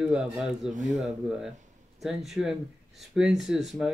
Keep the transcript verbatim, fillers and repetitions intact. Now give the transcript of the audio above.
Była, bardzo miła była. Tańczyłem z Princess.